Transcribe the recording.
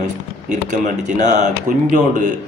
இருக்க மாட்டுச்சுன்னா கொஞ்சோண்டு.